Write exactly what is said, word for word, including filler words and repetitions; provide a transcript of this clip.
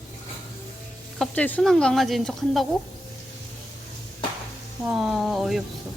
갑자기 순한 강아지인 척 한다고? 와, 어이없어.